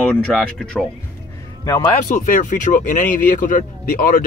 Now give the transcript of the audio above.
Mode and traction control. Now, my absolute favorite feature in any vehicle, Jared, the auto